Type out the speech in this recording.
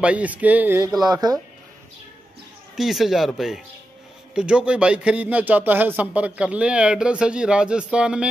भाई इसके 1,30,000 रुपये। तो जो कोई भाई खरीदना चाहता है संपर्क कर लें। एड्रेस है जी राजस्थान में।